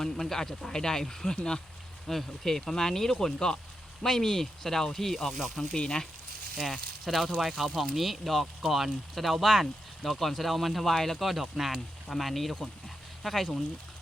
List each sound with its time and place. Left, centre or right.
0.0 s speech: centre
5.7 s speech: centre
6.6 s speech: centre